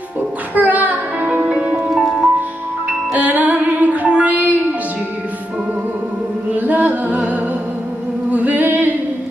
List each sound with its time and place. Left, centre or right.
0.6 s music: right
1.4 s music: centre
2.9 s music: right
6.5 s music: right
8.3 s music: right